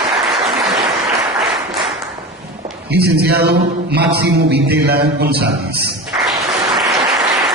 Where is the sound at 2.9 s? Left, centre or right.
Right.